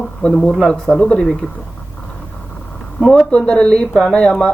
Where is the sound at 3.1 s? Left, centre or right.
Centre.